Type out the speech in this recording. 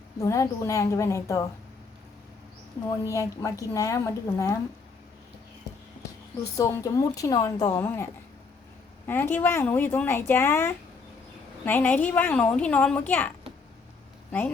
ดูนะดูนางจะไปไหนต่อ นัวเงียมากินน้ำมาดื่มน้ำ ดูทรงจะมุดที่นอนต่อมั้งเนี่ย ฮะที่ว่างหนูอยู่ตรงไหนจ๊ะ ไหนไหนที่ว่างหนูที่นอนเมื่อกี้ ไหน